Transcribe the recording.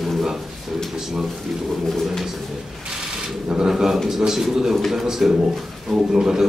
ものが破れてしまうというところもございますので、なかなか難しいことではございますけれども、多くの方。